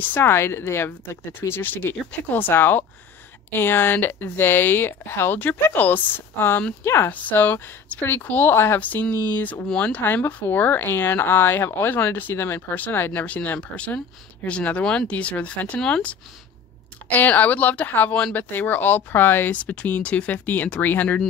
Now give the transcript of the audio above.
Side, they have like the tweezers to get your pickles out, and they held your pickles. Yeah, so it's pretty cool. I have seen these one time before, and I have always wanted to see them in person. I had never seen them in person. Here's another one. These are the Fenton ones. And I would love to have one, but they were all priced between $250 and $300.